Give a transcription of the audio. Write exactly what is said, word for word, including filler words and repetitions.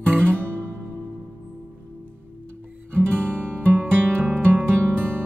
(no speech)